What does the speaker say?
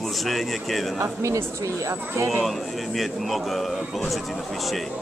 Служения Кевина. Of ministry of Kevin. Он имеет много положительных вещей.